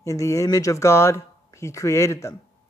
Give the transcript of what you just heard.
In the image of God, he created them.